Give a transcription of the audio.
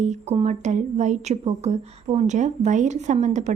குமட்டல், வயிற்றுப்போக்கு போன்ற வயிறு சம்பந்தப்பட்ட.